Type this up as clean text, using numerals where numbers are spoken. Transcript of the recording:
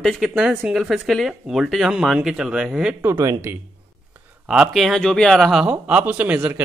Voltage कितना है single phase के लिए? वोल्टेज हम मान के चल रहे हैं 220। आपके यहाँ जो भी आ रहा हो आप उसे मेजर करें।